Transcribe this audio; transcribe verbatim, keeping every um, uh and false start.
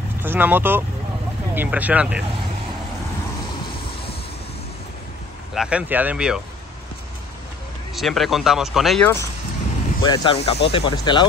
Esta es una moto impresionante. La agencia de envío. Siempre contamos con ellos. Voy a echar un capote por este lado.